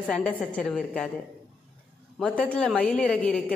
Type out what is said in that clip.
சண்டை சச்சரவு இருக்காது. மொத்தத்தில் மயிலிறகு இருக்கிற.